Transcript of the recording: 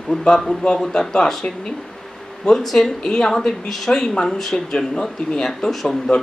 পূর্ব অবতার তো আসেননি। বলছেন এই আমাদের বিষয়ী মানুষের জন্য তিনি এত সৌন্দর্য।